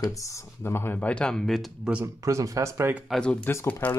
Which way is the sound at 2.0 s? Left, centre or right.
Right.